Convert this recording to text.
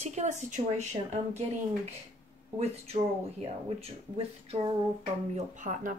Particular situation, I'm getting withdrawal here, withdrawal from your partner.